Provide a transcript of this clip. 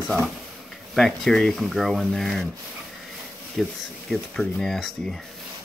Bacteria can grow in there and gets pretty nasty.